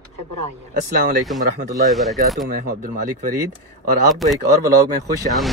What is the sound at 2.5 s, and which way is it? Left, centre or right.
Speech, right.